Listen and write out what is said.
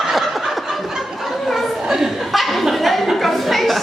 Ej, det er.